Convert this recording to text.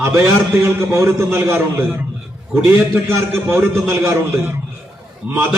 അഭയാർത്ഥികൾക്ക് പൗരത്വം നൽകാറുണ്ട്, കുടിയേറ്റക്കാർക്ക് പൗരത്വം നൽകാറുണ്ട്. മത